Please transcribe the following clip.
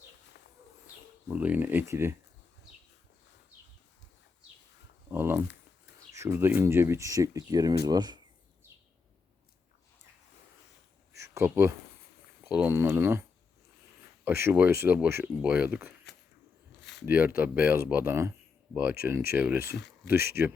Burada yine ekili alan. Şurada ince bir çiçeklik yerimiz var. Şu kapı kolonlarını aşı boyasıyla boyadık. Diğer tabi beyaz badana, bahçenin çevresi. Dış cephe.